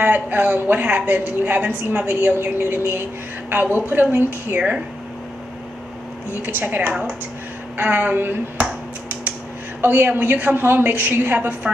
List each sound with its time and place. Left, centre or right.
0.0 s a woman's voice: right
6.4 s a woman's voice: right
6.9 s speech: centre
7.7 s a woman's voice: right
9.8 s a woman's voice: right